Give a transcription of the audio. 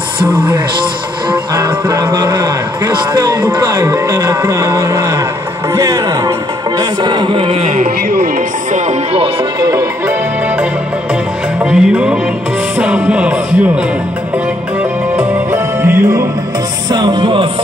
Celeste a trabalhar, Castelo do Paio a trabalhar, Vera a trabalhar. Bium Sambos. Bium Sambos.